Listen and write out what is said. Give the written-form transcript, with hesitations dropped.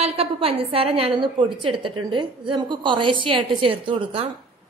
1/4 cup പഞ്ചസാര ഞാനൊന്ന് പൊടിച്ചെടുത്തിട്ടുണ്ട്. ഇത് നമുക്ക് കുറേശ്ശെയായിട്ട് ചേർത്ത് കൊടുക്കാം.